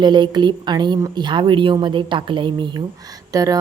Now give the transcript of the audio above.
Clip आणि ह्या व्हिडिओमध्ये टाकलं आहे मी ह्यो. तर.